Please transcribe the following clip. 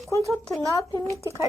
콘서트나 팬미팅 갈